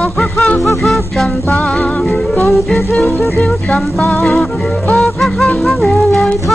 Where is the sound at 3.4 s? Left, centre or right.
Centre.